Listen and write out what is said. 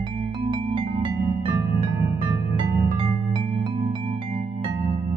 (no speech)